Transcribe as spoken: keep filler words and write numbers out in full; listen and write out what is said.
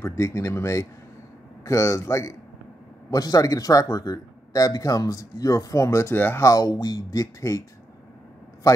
Predicting M M A, 'cause like once you start to get a track record, that becomes your formula to how we dictate fight.